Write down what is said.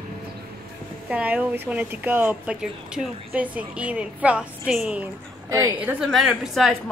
That I always wanted to go, but you're too busy eating frosting. Hey, it doesn't matter. Besides,